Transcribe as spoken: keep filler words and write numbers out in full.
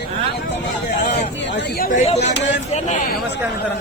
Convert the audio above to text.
नमस्कार मित्रांनो.